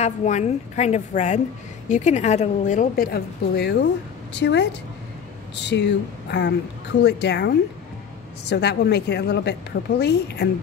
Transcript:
Have one kind of red. You can add a little bit of blue to it to cool it down. So that will make it a little bit purpley and